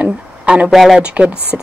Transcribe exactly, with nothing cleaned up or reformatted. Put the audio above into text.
And a well-educated citizen.